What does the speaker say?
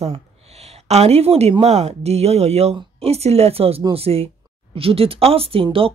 And even the man, the Yoyoyo, he still let us know say Judy Austin don.